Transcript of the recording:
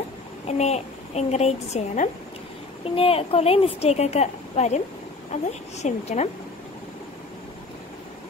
എന്നെ എൻകറേജ് ചെയ്യണം. പിന്നെ കുറേ മിസ്റ്റേക്കൊക്കെ വരും, അത് ക്ഷമിക്കണം.